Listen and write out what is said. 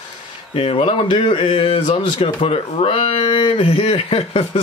And what I'm going to do is I'm just going to put it right here.